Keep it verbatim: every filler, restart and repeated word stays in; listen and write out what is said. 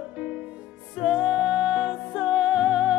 Xa xa.